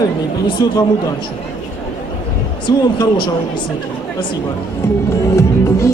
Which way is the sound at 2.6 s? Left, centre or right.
Left.